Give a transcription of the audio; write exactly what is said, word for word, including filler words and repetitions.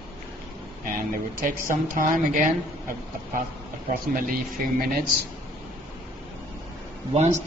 And it will take some time again, approximately a few minutes. Once